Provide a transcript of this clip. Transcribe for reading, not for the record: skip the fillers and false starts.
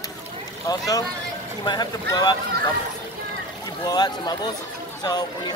Also, you might have to blow out some bubbles. You blow out some bubbles, so when you